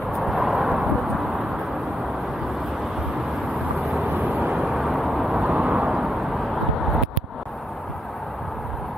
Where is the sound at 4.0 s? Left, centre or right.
Right.